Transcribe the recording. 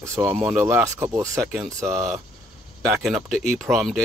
So I'm on the last couple of seconds backing up the EPROM